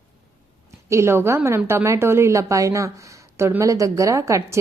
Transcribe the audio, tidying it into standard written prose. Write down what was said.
ఈలోగా మనం టమాటోలు ఇలా పైన తొడిమెల దగ్గర కట్